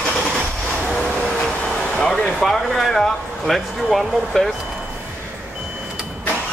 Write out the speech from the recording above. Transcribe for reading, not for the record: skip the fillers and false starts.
Okay, power right up. Let's do one more test.